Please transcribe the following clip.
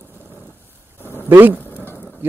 Big.